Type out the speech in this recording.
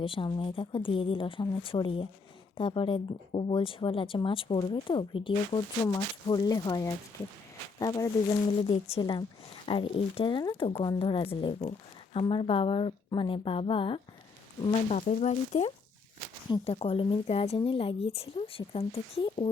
সামনে দেখো দিয়ে দিল সামনে ছড়িয়ে। তারপরে ও বলছে, বলে আচ্ছা মাছ পড়বে তো, ভিডিও করছো, মাছ পড়লে হয় আজকে। তারপরে দুজন মিলে দেখছিলাম। আর এইটা জানো তো গন্ধরাজ লেবু, আমার বাবার মানে বাবা আমার বাপের বাড়িতে একটা কলমের গাছ এনে লাগিয়েছিল, সেখান থেকে।